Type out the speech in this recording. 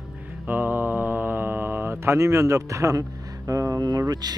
단위 면적당으로.